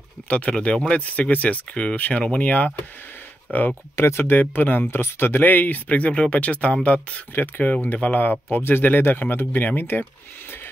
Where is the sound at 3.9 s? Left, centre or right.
Left.